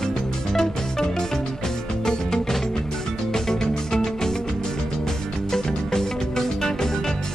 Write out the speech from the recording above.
(no speech)